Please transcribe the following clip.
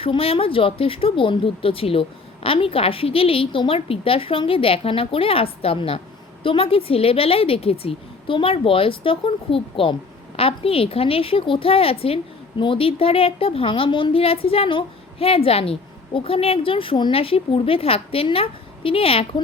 সময় আমার যথেষ্ট বন্ধুত্ব ছিল। আমি কাশী গেলেই তোমার পিতার সঙ্গে দেখা না করে আসতাম না। তোমাকে ছেলেবেলায় দেখেছি, তোমার বয়স তখন খুব কম। আপনি এখানে এসে কোথায় আছেন? নদীর ধারে একটা ভাঙা মন্দির আছে জানো? হ্যাঁ জানি। ওখানে একজন সন্ন্যাসী পূর্বে থাকতেন না? তিনি এখন।